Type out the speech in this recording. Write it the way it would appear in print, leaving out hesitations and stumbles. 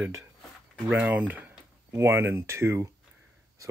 Round 1 and 2. So